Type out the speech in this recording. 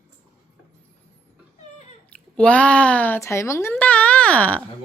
와, 잘 먹는다.